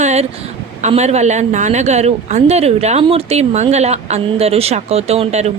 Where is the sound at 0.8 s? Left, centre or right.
Right.